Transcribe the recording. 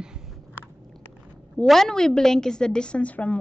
When we blink is the distance from